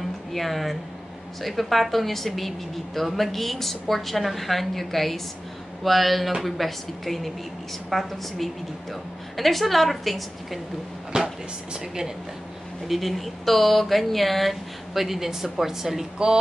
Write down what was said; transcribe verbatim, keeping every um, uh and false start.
Yan. So, ipapatong niyo si baby dito. Magiging support siya ng hand niyo, guys, while nagbe-breastfeed kayo ni baby. So, patong si baby dito. And there's a lot of things that you can do about this. So, ganito. Pwede din ito, ganyan. Pwede din support sa likod.